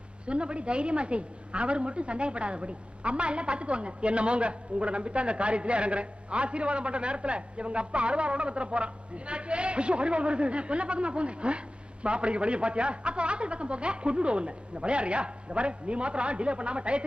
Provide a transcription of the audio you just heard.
சொன்னபடி தைரியமா செய், அவர் மட்டும் சந்தேகப்படாதபடி. அம்மா எல்லாம் பாத்துக்குவாங்க. என்னமோங்க, உங்களை நம்பித்தான் இந்த காரியத்திலே இறங்குறேன். ஆசீர்வாதம் பண்ற நேரத்துல இவங்க அப்பா அருவாரோட வந்துட போறான். ஐயோ, அருவாள் வருது. கொல்ல பக்கமா போங்க. மாப்பிளைக்கு வழியை பாத்தியா? அப்ப வாசல் பக்கம் போங்க. கொண்டுடுவோம் உன்னை. இந்த விளையாடுறியா? இந்த பாரு, நீ மாத்திரம் டிலே பண்ணாம டயத்துக்கு.